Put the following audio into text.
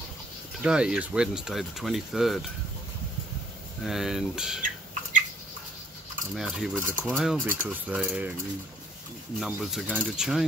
Today is Wednesday the 23rd, and I'm out here with the quail because their numbers are going to change.